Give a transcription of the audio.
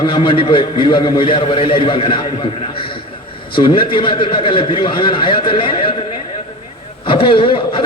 വാങ്ങാൻ വേണ്ടി പോയി പിരിവാങ്ങാൻ മൊയിലാർ പുരയിലെ അരി വാങ്ങാനാ, സുന്നത്തിയമായിട്ട് ഉണ്ടാക്കല്ലേ പിരിവ് വാങ്ങാൻ ആയാ തന്നെ. അപ്പോ അത്.